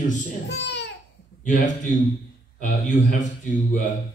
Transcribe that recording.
Your sin. You have to.